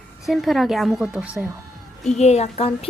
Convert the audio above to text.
심플하게 아무것도 없어요. 이게 약간.